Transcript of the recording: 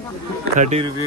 30 रुपये।